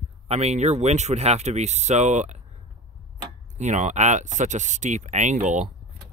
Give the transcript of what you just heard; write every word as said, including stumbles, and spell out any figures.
I mean, your winch would have to be so, you know, at such a steep angle.